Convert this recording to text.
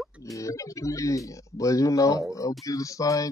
Yeah, but you know, we the same.